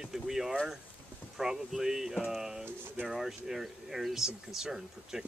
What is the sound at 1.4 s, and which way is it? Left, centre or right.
Speech, centre.